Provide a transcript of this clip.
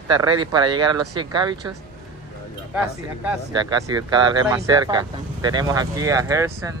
Está ready para llegar a los 100K, bichos. Casi, ya casi. Ya casi, cada vez más cerca. Tenemos aquí a Gerson.